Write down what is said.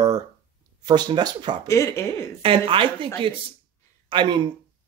First investment property. It is. And I think it's, I mean,